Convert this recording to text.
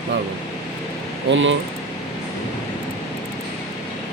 Pardon. Onu.